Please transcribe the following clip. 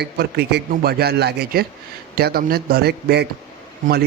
પર ક્રિકેટનું બજાર લાગે છે, ત્યાં તમને દરેક બેટ મળી.